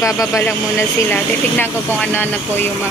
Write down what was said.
Bababa lang muna sila. Titignan ko kung ano-ano po yung mga